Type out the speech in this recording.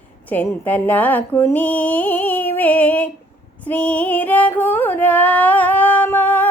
చెంత నాకు నీవే శ్రీ రఘురామ.